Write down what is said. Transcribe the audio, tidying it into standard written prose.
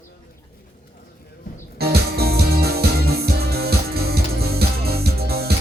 (no speech)